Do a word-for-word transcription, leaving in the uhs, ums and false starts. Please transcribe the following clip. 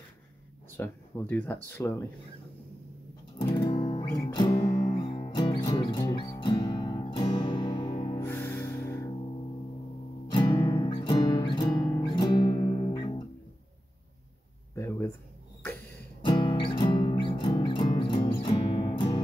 So we'll do that slowly. Seven, two. Bear with.